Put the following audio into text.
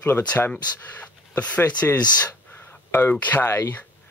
Couple of attempts. The fit is okay.